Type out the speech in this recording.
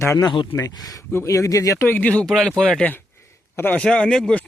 धारणा होत नाही. एक दिवस येतो, एक दिवस उपडायला पराठ्या. आता अशा अनेक गोष्टी.